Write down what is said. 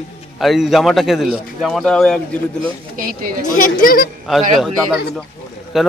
আর এই জামাটা কে দিল? জামাটা ওই এক জিরো দিল। আচ্ছা। দাদা দিল। কেন?